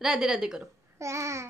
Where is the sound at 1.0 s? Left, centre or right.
Right.